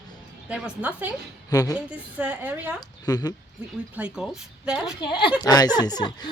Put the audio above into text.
There was nothing in this area. We play golf there. Okay. I see.